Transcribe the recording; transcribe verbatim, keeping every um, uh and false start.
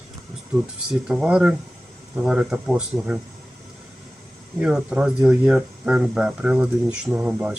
Ось тут всі товари, товари та послуги. І от розділ є П Н Б, прилади нічного бачення.